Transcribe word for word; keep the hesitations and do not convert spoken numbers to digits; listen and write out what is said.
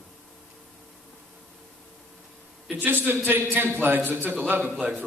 It just didn't take ten plagues, it took eleven plagues.